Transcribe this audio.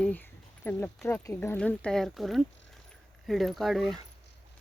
त्यांना फ्रॉकी घालून तयार करून व्हिडिओ काढूया.